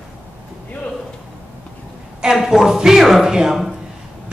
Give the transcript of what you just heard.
Beautiful. And for fear of him,